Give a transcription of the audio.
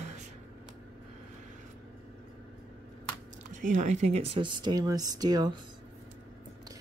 Yeah, I think it says stainless steel.